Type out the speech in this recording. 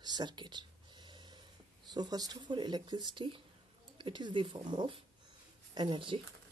Circuit. So first of all, electricity, it is the form of energy.